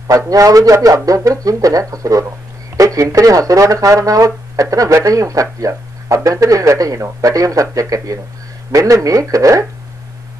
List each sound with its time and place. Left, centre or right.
0.1 s speech: right